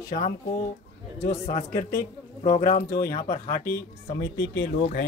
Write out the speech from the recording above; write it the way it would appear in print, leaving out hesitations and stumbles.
शाम को जो सांस्कृतिक प्रोग्राम जो यहाँ पर हाटी समिति के लोग हैं।